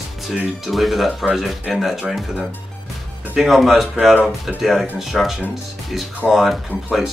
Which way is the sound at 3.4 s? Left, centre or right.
Centre.